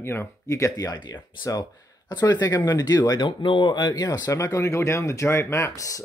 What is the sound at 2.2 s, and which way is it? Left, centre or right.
Speech, left.